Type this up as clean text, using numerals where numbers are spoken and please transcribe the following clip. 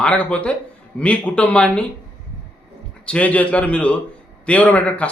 మారకపోతే మీ కుటుంబాన్ని చేతులారా మీరు తీవ్రమైనటువంటి.